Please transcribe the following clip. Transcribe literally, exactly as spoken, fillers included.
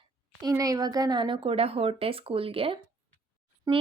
ಇನ್ನು ಇವಾಗ ನಾನು ಕೂಡ ಹೊರಟೆ ಸ್ಕೂಲ್ಗೆ.